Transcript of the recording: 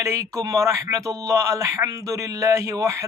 আলাইকুম ওয়া রাহমাতুল্লাহ। আলহামদুলিল্লাহি।